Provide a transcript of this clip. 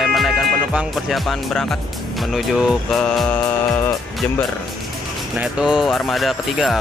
Menaikkan penumpang, persiapan berangkat menuju ke Jember. Nah, itu armada ketiga.